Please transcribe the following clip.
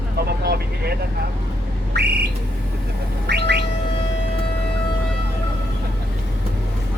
รปภ BTS นะครับ